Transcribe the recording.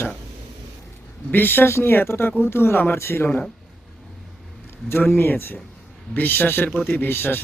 বিশ্বাস নিয়ে এতটা কৌতূহল আমার ছিল না, জন্মিয়েছে বিশ্বাসের প্রতি বিশ্বাস।